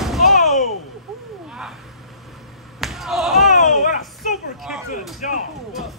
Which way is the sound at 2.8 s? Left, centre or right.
Centre.